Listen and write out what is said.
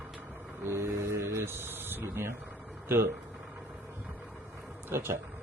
Is segini ya. Tuh. Kita cek.